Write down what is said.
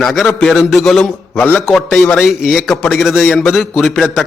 நகர பேருந்துகளும் வல்லக்கோட்டை வரை இயக்கப்படுகிறது என்பது குறிப்பிடத்தக்கது.